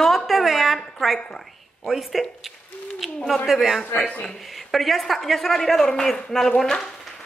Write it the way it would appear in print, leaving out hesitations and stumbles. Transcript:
No te vean cry cry. ¿Oíste? No te vean cry cry. Pero ya está, ya es hora de ir a dormir, nalgona.